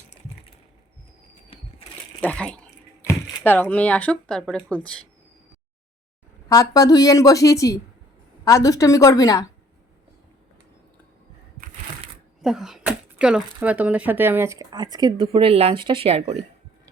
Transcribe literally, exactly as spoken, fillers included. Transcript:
দেখাই, দাঁড়াও মেয়ে আসুক তারপরে খুলছি। হাত পা ধুইয়ে বসিয়েছি, আর দুষ্টুমি করবি না। দেখো চলো এবার তোমাদের সাথে আমি আজকে আজকের দুপুরের লাঞ্চটা শেয়ার করি।